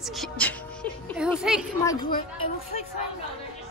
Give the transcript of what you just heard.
It looks like it looks like something.